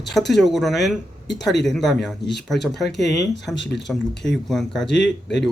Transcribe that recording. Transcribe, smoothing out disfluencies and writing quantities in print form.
차트적으로는 이탈이 된다면 28.8K, 31.6K 구간까지 내려올